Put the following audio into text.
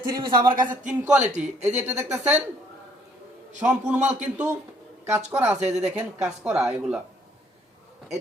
Three piece আমার কাছে তিন কোয়ালিটি। এই যে এটা দেখতেছেন, সম্পূর্ণ মাল কিন্তু কাজ করা আছে। এই যে দেখেন কাজ করা এগুলা।